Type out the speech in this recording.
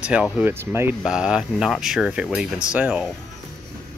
Tell who it's made by. Not sure if it would even sell.